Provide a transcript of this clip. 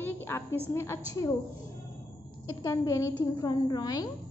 कि आप किस में अच्छे हो। It can be anything from drawing.